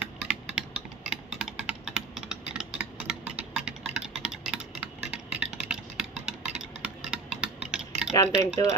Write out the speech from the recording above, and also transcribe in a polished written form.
การแต่งตัว